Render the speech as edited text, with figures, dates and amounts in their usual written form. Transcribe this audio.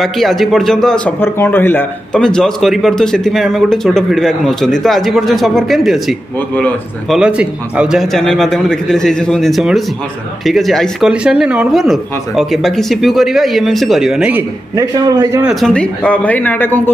ବାକି ଆଜି ପର୍ଯ୍ୟନ୍ତ ସଫର କ'ଣ ରହିଲା ତମେ ଜଜ୍ କରିପାରୁଥିବ, ସେଥିପାଇଁ ଆମେ ଗୋଟେ ଛୋଟ ଫିଡ଼ବ୍ୟାକ୍ ନେଉଛନ୍ତି। ତ ଆଜି ପର୍ଯ୍ୟନ୍ତ ସଫର କେମିତି ଅଛି? ବହୁତ ଭଲ ଅଛି ସାର୍। ଭଲ ଅଛି। ଆଉ ଯାହା ଚ୍ୟାନେଲ ମାଧ୍ୟମରେ ଦେଖିଥିଲେ, ସେଇ ସବୁ ଜିନିଷ ମିଳୁଛି? ହଁ ସାର୍। ଠିକ୍ ଅଛି। ଆଇସ୍ କଲି ସାରିଲେ ନା ଅନ୍? ହଁ ସାର୍। ଓକେ, ବାକି CPU କରିବା, eMMC କରିବା, ନାଇଁ କି? ନେକ୍ସଟ ଆମର ଭାଇ ଜଣେ ଅଛନ୍ତି। ଭାଇ, ନାଁଟା କ'ଣ?